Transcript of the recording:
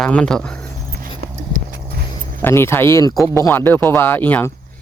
างมันเถอะ อันนี้ไถกบบ่ฮอดเด้อ เพราะว่าอีหยัง